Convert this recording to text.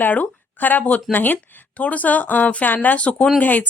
लाडू खराब होत नाहीत. थोडंसं फॅनला सुकवून घ्यायचं.